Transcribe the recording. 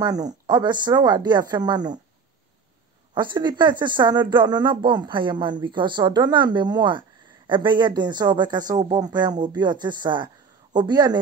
Ma no. Ɔbɛsrɛ wo adeɛ a, fɛ ma no. Ɔsɛ nipa a ɛte saa no, dɔ no na bɔ mpaeɛ ma no, because ɔdɔ no amma mu a, ɛbɛyɛ den sɛ wɔbɛka sɛ wobɔ mpaeɛ ama obi a ɔte saa. Obi a.